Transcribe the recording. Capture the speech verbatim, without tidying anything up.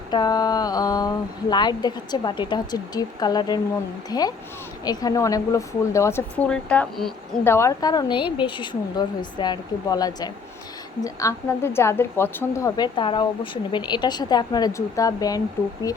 একটা লাইট দেখাচ্ছে, বাট এটা হচ্ছে ডিপ কালারের মধ্যে। এখানে অনেকগুলো ফুল দেওয়া আছে। ফুলটা দেওয়ার কারণেই বেশি সুন্দর হয়েছে আর কি বলা যায়। আপনাদের যাদের পছন্দ হবে তারা অবশ্যই নেবেন। এটার সাথে আপনারা জুতা, ব্যান্ড, টুপি।